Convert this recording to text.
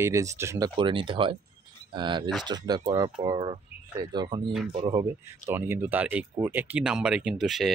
এই রেজিস্ট্রেশনটা করে নিতে হয়। রেজিস্ট্রেশনটা করার পর সে যখনই বড় হবে তখনই কিন্তু তার এই একই নাম্বারে কিন্তু সে।